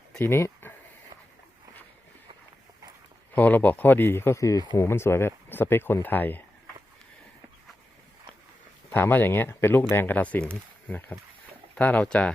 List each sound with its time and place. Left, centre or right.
0.2 s speech: left
3.3 s speech: left
8.9 s speech: left